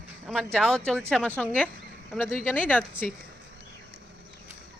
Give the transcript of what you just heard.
আমার যাও চলছে আমার সঙ্গে, আমরা দুইজনেই যাচ্ছি।